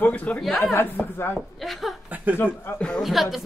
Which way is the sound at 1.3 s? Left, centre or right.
Centre.